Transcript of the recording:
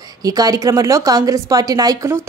ఈ కార్యక్రమంలో కాంగ్రెస్ పార్టీ నాయకులు.